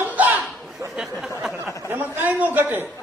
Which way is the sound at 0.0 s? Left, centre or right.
Right.